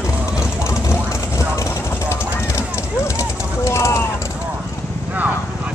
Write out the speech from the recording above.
Wow.